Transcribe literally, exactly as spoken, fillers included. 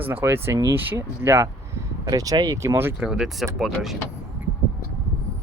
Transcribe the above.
Знаходяться ніші для речей, які можуть пригодитися в подорожі.